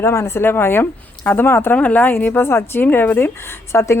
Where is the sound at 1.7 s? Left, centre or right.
Left.